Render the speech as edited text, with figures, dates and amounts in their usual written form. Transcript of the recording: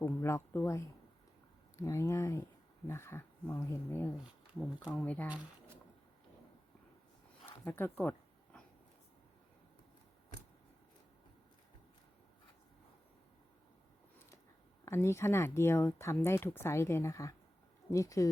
ปุ่มล็อกด้วย ง่ายๆนะคะ มองเห็นไหมเอ่ยมุมกล้องไม่ได้ แล้วก็กด อันนี้ขนาดเดียวทำได้ทุกไซส์เลยนะคะ นี่คือ